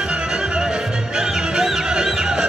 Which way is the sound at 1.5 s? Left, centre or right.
Centre.